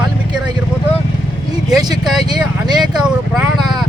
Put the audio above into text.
ವಾಲ್ಮೀಕಿಯರಾಗಿರ್ಬೋದು, ಈ ದೇಶಕ್ಕಾಗಿ ಅನೇಕ ಅವರು ಪ್ರಾಣ.